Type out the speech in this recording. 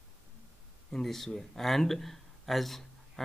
In this way. And as